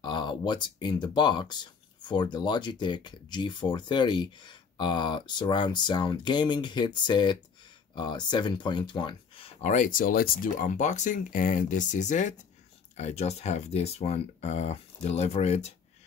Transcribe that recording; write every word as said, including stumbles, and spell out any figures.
Uh, what's in the box for the Logitech G four thirty uh, surround sound gaming headset uh, seven point one. All right, so let's do unboxing, and this is it. I just have this one uh, delivered.